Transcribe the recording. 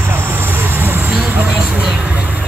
From Phil Grasswick.